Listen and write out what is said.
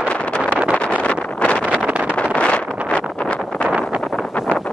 (no speech)